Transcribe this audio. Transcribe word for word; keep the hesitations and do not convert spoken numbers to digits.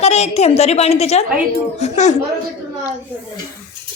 अरे, एक थेंब तरी पाणी त्याच्यात.